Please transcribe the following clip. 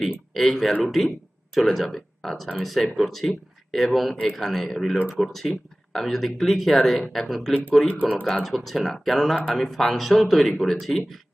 এই ভ্যালুটি চলে যাবে। আচ্ছা, আমি সেভ করছি এবং এখানে রিলোড করছি। আমি যদি ক্লিক হেয়ারে এখন ক্লিক করি, কোনো কাজ হচ্ছে না, কেননা আমি ফাংশন তৈরি করেছি।